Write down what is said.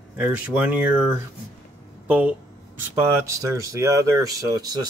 There's one of your bolt spots, there's the other, so it's this